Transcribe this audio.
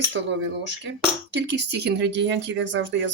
Столові ложки. Кількість всіх інгредієнтів, як завжди, я